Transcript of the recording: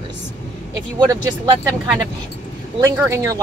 If you would have just let them kind of linger in your life.